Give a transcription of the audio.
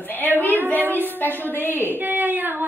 Very, very special day. Yeah.